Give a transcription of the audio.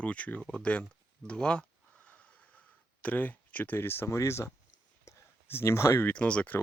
Кручую 1, 2, 3, 4 саморіза. Знімаю вікно, закриваю.